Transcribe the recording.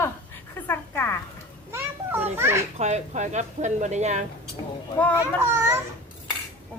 คือสังกา บ่ได้เพิ่นคอยกับเพิ่นบ่ได้ย่าง บ่มัน